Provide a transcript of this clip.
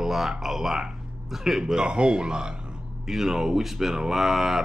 A lot. But a whole lot. You know, we spent a lot.